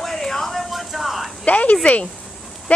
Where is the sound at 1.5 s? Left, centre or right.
Left.